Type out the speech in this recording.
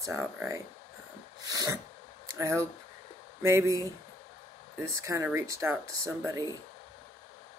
Out, right? I hope maybe this kind of reached out to somebody.